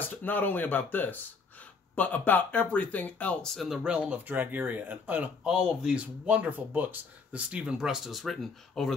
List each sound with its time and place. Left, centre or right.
0.0 s speech: left
3.6 s speech: centre
3.9 s speech: centre
5.4 s speech: centre
6.2 s speech: right; by 8.9 s centre